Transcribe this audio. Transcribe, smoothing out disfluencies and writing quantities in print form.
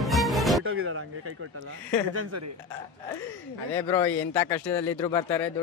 ಬಿಟ್ಟೋಗಿದಾರ ಹಂಗೆ ಕೈ ಕೊಟ್ಟಲ್ಲ ಸರಿ. ಅದೇ ಬ್ರೋ, ಎಂಥ ಕಷ್ಟದಲ್ಲಿದ್ರು ಬರ್ತಾರೆ.